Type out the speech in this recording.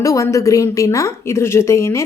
ಒಂದು ಗ್ರೀನ್ ಟೀನ ಇದ್ರ ಜೊತೆಗೇನೆ.